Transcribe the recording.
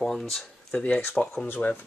Ones that the Xbot comes with.